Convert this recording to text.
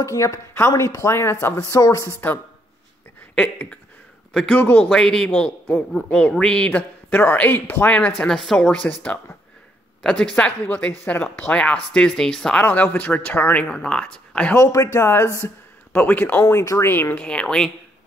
Looking up how many planets of the solar system. The Google lady will read, there are 8 planets in the solar system. That's exactly what they said about Playhouse Disney, so I don't know if it's returning or not. I hope it does, but we can only dream, can't we?